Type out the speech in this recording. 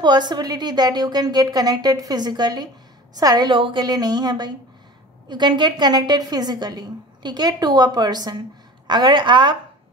Possibility that you can get connected physically. सारे लोगों के लिए नहीं है भाई। You can get connected physically, ठीक है, to a person. अगर आप